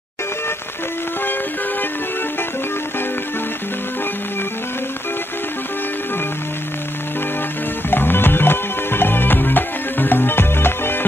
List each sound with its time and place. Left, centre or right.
7.9 s music: left